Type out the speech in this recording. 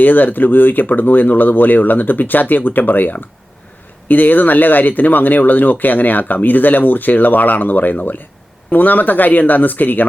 ഏത് തരത്തിൽ ഉപയോഗിക്കപ്പെടുന്നു എന്നുള്ളത് പോലെയുള്ള, എന്നിട്ട് പിച്ചാത്തിയെ കുറ്റം പറയുകയാണ്. ഇതേത് നല്ല കാര്യത്തിനും അങ്ങനെയുള്ളതിനുമൊക്കെ അങ്ങനെ ആക്കാം, ഇരുതല മൂർച്ചയുള്ള വാളാണെന്ന് പറയുന്ന പോലെ. മൂന്നാമത്തെ കാര്യം എന്താ? നിസ്കരിക്കണം.